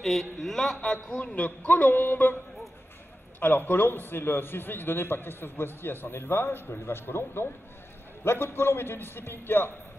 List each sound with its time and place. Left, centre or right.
0.0 s speech: centre
1.1 s a woman's voice: left
3.3 s a man's voice: left